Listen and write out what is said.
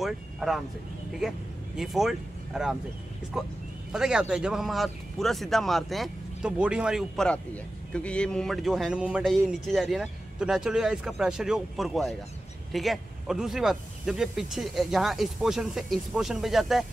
Fold आराम से, ठीक है, ये फोल्ड आराम से। इसको पता क्या होता है, जब हम हाथ पूरा सीधा मारते हैं तो बॉडी हमारी ऊपर आती है, क्योंकि ये मूवमेंट जो हैंड मूवमेंट है ये नीचे जा रही है ना, तो नेचुरली इसका प्रेशर जो ऊपर को आएगा, ठीक है। और दूसरी बात, जब ये पीछे यहाँ इस पोर्शन से इस पोर्शन पे जाता है।